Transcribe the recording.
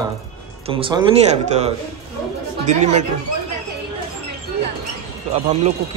तुमको समझ में नहीं आया अभी तक दिल्ली मेट्रो। तो अब हम लोग को।